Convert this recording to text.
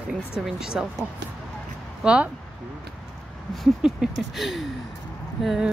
Things to rinse yourself off. What?